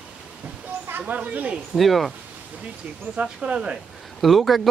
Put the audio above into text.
তোমার বুঝুনি? জি মামা। যদি ঠিক কোনো চাষ করা যায়। লোক একদম।